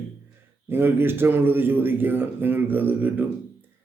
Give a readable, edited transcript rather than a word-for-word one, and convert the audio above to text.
നിങ്ങൾക്ക് ഇഷ്ടമുള്ളത് ചോദിക്കുക, നിങ്ങൾക്കത് കിട്ടും.